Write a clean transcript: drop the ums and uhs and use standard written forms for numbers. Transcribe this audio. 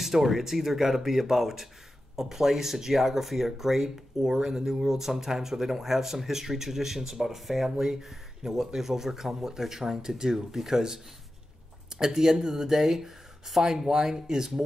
Story. It's either got to be about a place, a geography, a grape, or in the New World sometimes where they don't have some history, traditions about a family, what they've overcome, what they're trying to do. Because at the end of the day, fine wine is more.